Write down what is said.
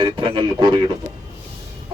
ചരിത്രങ്ങളിൽ കുറിയിടുന്നു.